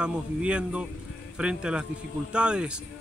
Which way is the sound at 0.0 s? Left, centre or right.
Centre.